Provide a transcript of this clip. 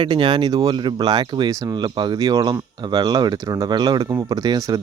ഞാൻ ഇതുപോലൊരു ബ്ലാക്ക് ബേസിനിൽ പകുതിയോളം വെള്ളം എടുത്തിട്ടുണ്ട്. വെള്ളം എടുക്കുമ്പോൾ പ്രത്യേകം